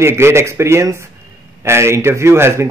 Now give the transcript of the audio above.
A great experience and interview has been